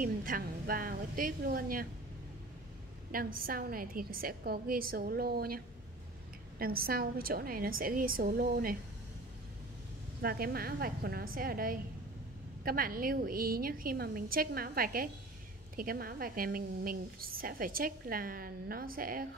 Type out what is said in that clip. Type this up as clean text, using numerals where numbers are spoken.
Ghim thẳng vào cái tuyếp luôn nha. Đằng sau này thì sẽ có ghi số lô nha. Đằng sau cái chỗ này nó sẽ ghi số lô này. Và cái mã vạch của nó sẽ ở đây. Các bạn lưu ý nhé, khi mà mình check mã vạch ấy thì cái mã vạch này mình sẽ phải check là nó sẽ.